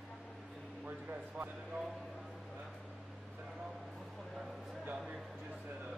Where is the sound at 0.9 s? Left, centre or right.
Right.